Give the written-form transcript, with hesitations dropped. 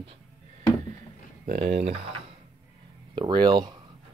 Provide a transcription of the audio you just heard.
Then the rail.